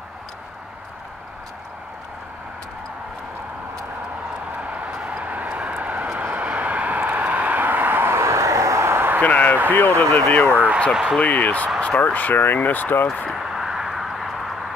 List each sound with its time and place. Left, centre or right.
4.6 s vehicle: right
9.2 s basketball bounce: left
9.7 s speech: left
10.9 s speech: centre
11.1 s speech: centre; by 13.1 s left
13.3 s a sound: centre